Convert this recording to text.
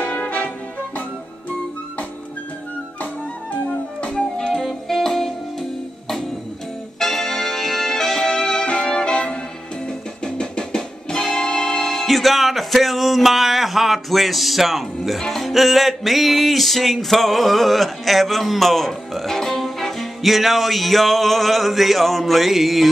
You gotta fill my heart with song. Let me sing forevermore. You know you're the only